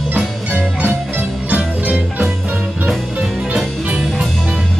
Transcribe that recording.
(no speech)